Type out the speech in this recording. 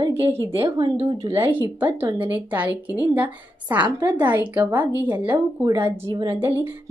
ಇದೇ ಒಂದು ಜುಲೈ 21ನೇ ತಾರೀಕಿನಿಂದ ಸಾಂಪ್ರದಾಯಿಕವಾಗಿ ಎಲ್ಲವೂ ಕೂಡ ಜೀವನದಲ್ಲಿ.